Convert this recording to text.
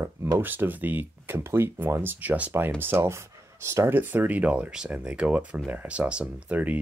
Most of the complete ones just by himself start at $30 and they go up from there. I saw some 30,